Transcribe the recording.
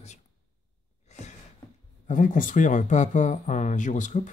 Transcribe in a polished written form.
Avant de construire pas à pas un gyroscope,